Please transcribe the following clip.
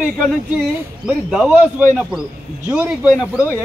ఇక్కడ నుంచి మరి దవోస్ పోయినప్పుడు, జ్యూరిక్ పోయినప్పుడు.